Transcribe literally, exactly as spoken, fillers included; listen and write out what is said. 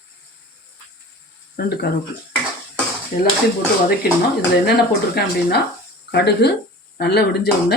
ரெண்டு கருவேப்பிலை எல்லாத்தையும் போட்டு வதக்கிடணும். இதில் என்னென்ன போட்டிருக்கேன் அப்படின்னா, கடுகு நல்லா வெடிஞ்ச உடனே.